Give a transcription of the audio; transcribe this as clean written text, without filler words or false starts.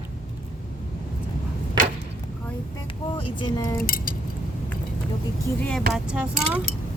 거의 뺐고 이제는 여기 길이에 맞춰서.